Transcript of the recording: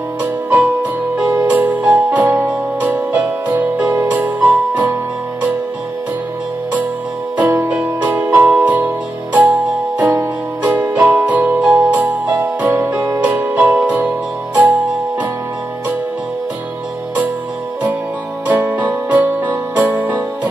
(no speech)